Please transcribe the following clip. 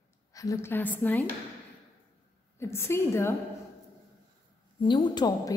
Hello class 9. Let's see the new topic.